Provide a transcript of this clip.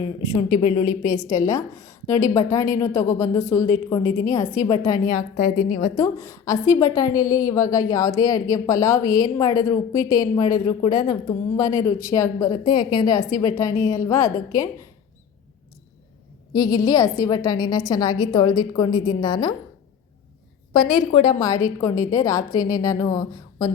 ಶುಂಠಿ ಬೆಳ್ಳುಳ್ಳಿ ಪೇಸ್ಟ್ ಎಲ್ಲ. ನೋಡಿ, ಬಟಾಣಿನೂ ತೊಗೊಬಂದು ಸುಲಿದಿಟ್ಕೊಂಡಿದ್ದೀನಿ. ಹಸಿ ಬಟಾಣಿ ಹಾಕ್ತಾಯಿದ್ದೀನಿ ಇವತ್ತು. ಹಸಿ ಬಟಾಣಿಲಿ ಇವಾಗ ಯಾವುದೇ ಅಡುಗೆ, ಪಲಾವ್ ಏನು ಮಾಡಿದ್ರು, ಉಪ್ಪಿಟ್ಟು ಏನು ಮಾಡಿದ್ರು ಕೂಡ ನಾವು ತುಂಬಾ ರುಚಿಯಾಗಿ ಬರುತ್ತೆ. ಯಾಕೆಂದರೆ ಹಸಿ ಬಟಾಣಿ ಅಲ್ವಾ, ಅದಕ್ಕೆ. ಈಗಿಲ್ಲಿ ಹಸಿ ಬಟಾಣಿನ ಚೆನ್ನಾಗಿ ತೊಳೆದಿಟ್ಕೊಂಡಿದ್ದೀನಿ ನಾನು. ಪನ್ನೀರ್ ಕೂಡ ಮಾಡಿಟ್ಕೊಂಡಿದ್ದೆ ರಾತ್ರಿಯೇ ನಾನು. ಒಂದು.